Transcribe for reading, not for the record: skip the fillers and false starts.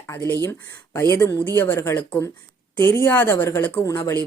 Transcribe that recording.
அதிலேயும் வயது முதியவர்களுக்கும் தெரியாதவர்களுக்கும்.